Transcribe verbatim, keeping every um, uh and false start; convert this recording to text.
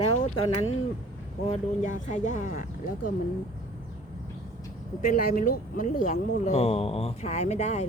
แล้วตอนนั้นพอโดนยาฆ่าหญ้าแล้วก็มัน มันเป็นไรไม่รู้มันเหลืองหมดเลย อ๋อ ขายไม่ได้